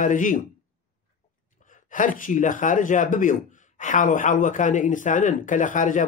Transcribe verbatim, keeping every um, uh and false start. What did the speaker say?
خارجی هەرچی لە خارجا ببێ و حاڵ و حاڵوەکانە ئینسانن کە لە خارجا.